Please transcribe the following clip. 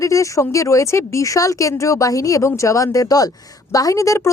সঙ্গে রয়েছে বিশাল কেন্দ্রীয় বাহিনী এবং জওয়ানদের দল। বাহিনীদের।